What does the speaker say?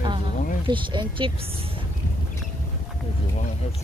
Fish and chips. If you want to have.